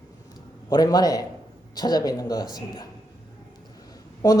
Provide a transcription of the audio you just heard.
오랜만에 찾아뵙는 것 같습니다. 오늘